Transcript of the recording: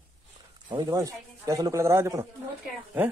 हाँ भाई देवांश, कैसा लुक लग रहा है आज अपना? बहुत। है?